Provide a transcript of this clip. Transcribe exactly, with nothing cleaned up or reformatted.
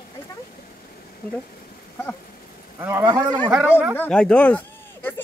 Ahí está. ¿Dónde? Ah, no, abajo de la mujer, mira. Hay dos.